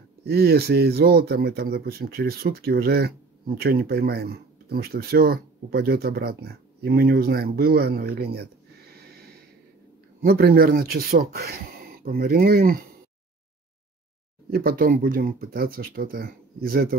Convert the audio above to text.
И если есть золото, мы там, допустим, через сутки уже ничего не поймаем, потому что все упадет обратно. И мы не узнаем, было оно или нет. Ну, примерно часок помаринуем. И потом будем пытаться что-то из этого.